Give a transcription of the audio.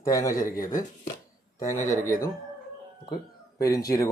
തേങ്ങ ചിരകിയതും നമുക്ക് പെരുംജീരകം.